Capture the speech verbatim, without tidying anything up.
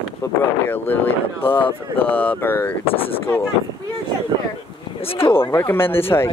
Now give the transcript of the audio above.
But bro, we are literally above the birds. This is cool. We are getting there. It's cool. I recommend this hike.